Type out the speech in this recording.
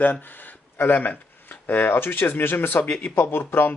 ten element. Oczywiście zmierzymy sobie i pobór prądu.